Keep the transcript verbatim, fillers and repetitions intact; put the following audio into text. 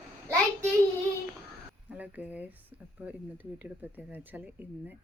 Like ചെയ്യ്. Hello guys, അപ്പോൾ ഇന്നത്തെ വീഡിയോയുടെ പ്രത്യേകത വെച്ചാൽ ഇന്ന്.